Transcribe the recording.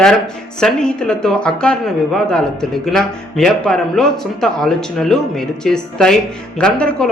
సన్నిహితులతో అకారణ వివాదాలు తొలగిన వ్యాపారంలో సొంత ఆలోచనలు మేలు చేస్తాయి. గందరగోళ.